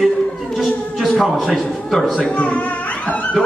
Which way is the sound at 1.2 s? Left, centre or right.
Centre.